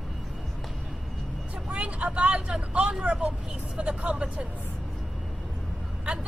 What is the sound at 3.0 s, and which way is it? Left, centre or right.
Speech, right.